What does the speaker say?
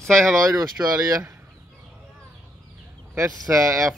Say hello to Australia. That's our